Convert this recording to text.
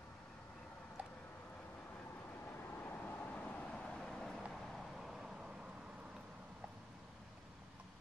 (no speech)